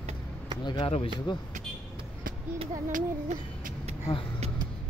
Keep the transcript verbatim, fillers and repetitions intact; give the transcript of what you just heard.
मलाई गाह्रो भइसक्यो।